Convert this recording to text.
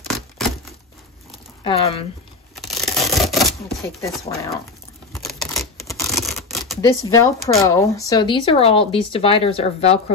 Let me take this one out. This Velcro, so these are all, these dividers are Velcro.